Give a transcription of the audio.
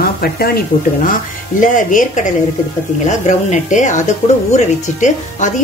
பட்டாணி போட்டுக்கலாம், இல்லை வேர்க்கடலை இருக்குது பார்த்தீங்களா, கிரவுண்ட் நட்டு, அதை கூட ஊற வச்சுட்டு அதையும்.